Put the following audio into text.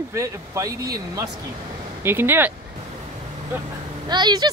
Bit bitey and musky. You can do it. No, he's just